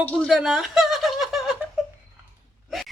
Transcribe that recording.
বকুল না।